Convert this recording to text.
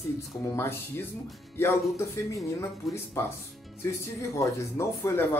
Como o machismo e a luta feminina por espaço. Se o Steve Rogers não foi levado